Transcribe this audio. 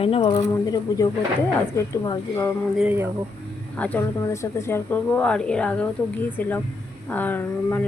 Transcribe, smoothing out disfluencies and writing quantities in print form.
না বাবার মন্দিরে পুজো করতে। আজকে একটু ভাবছি বাবার মন্দিরে যাব। আর চলো তোমাদের সাথে শেয়ার করব। আর এর আগেও তো গিয়েছিলাম, আর মানে।